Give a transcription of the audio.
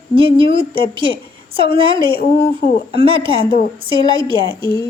ညစ်ညူးသဖြင့် စုံစမ်းလေဦးဟု အမတ်ထံသို့ စေလိုက်ပြန်၏။